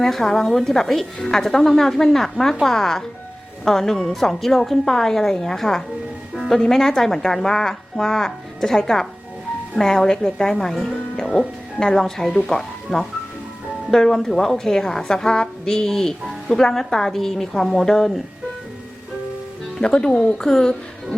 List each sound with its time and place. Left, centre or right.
0.0 s a woman's voice: centre
6.3 s music: centre
6.6 s a woman's voice: centre
19.8 s a woman's voice: centre